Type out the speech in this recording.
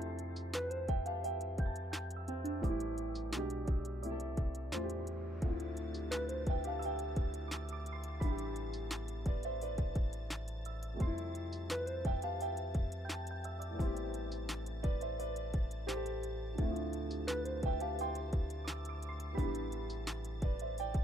(no speech)